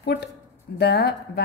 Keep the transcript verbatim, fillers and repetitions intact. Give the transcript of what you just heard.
Put the